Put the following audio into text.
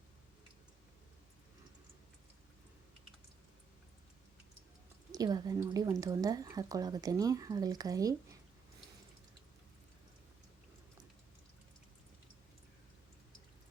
ಇವಾಗ ನೋಡಿ ಒಂದೊಂದು ಹಾಕ್ಕೊಳಕತ್ತೀನಿ ಹಾಗಲಕಾಯಿ.